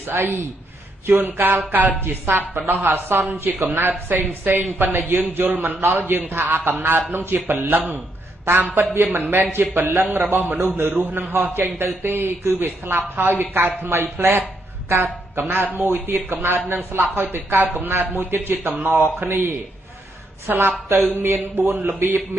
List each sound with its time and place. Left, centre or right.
0.0 s a woman's voice: right
1.2 s a woman's voice: right
11.3 s a woman's voice: right
14.9 s a woman's voice: right